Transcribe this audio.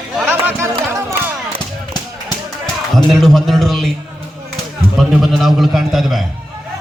12-12ರಲ್ಲಿ ಈ ಪಂದ್ಯವನ್ನು ನಾವುಗಳು ಕಾಣ್ತಾ ಇದ್ದೇವೆ.